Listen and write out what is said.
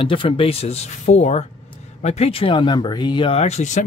On different bases for my Patreon member. He actually sent